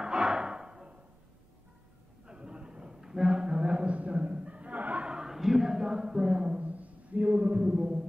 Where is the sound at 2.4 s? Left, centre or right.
Right.